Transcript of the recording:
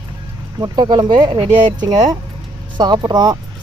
முட்டை குழம்பு ரெடி ஆயிடுச்சுங்க. சாப்பிட்றோம்.